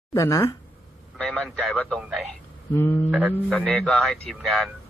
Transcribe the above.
อะนะ ไม่มั่นใจว่าตรงไหน แต่ตอนนี้ก็ให้ทีมงาน